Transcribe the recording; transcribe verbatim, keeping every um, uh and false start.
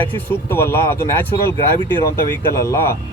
Taxi ಸೂಕ್ತವಲ್ಲ, ಅದು natural gravity ಇರುವಂಥ ವೆಹಿಕಲ್ ಅಲ್ಲ.